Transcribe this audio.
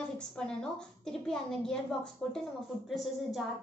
Fix பண்ணணும். திருப்பி அந்த கியர் பாக்ஸ் போட்டு நம்ம food processor jar.